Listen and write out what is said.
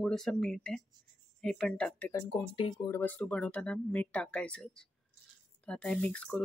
थोडंसं मीठ आहे, हे पण टाकते, कारण कोणतीही गोड वस्तू बनवताना मीठ टाकायचंच. तर आता हे मिक्स करून.